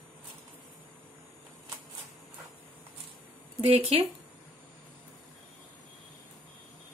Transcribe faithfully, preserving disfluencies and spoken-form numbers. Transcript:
देखिए।